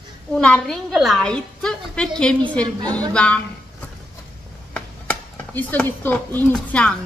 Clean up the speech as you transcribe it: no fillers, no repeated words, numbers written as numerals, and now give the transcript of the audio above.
Una ring light perché mi serviva, visto che sto iniziando.